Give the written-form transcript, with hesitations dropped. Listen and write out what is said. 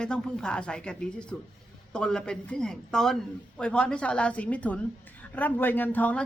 ไม่ต้องพึ่งพาอาศัยกันดีที่สุด ตนและเป็นที่พึ่งแห่งตนอวยพรให้ชาวราศีมิถุน ร่ำรวยเงินทอง